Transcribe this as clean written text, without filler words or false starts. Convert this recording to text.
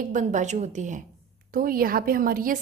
एक बंद बाजू होती है। तो यहाँ पे हमारी ये